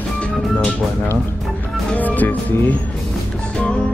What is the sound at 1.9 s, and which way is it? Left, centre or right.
Speech, left.